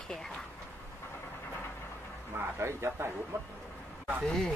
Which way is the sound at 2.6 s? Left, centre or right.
Right.